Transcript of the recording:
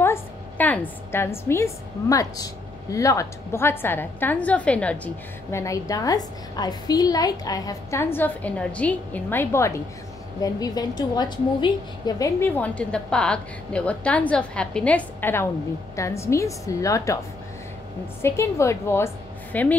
Was tons. Tons means much, lot, बहुत सारा, tons of energy. When I dance, I feel like I have tons of energy in my body. When we went to watch movie, yeah, when we went in the park, there were tons of happiness around me. Tons means lot of. And second word was familiar.